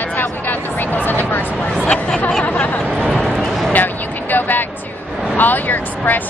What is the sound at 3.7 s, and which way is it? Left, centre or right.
Vehicle, left.